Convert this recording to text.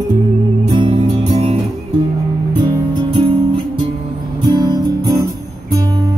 (no speech)